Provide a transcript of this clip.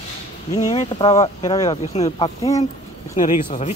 Вы не имеете права проверять их патент, их регистрацию. Вы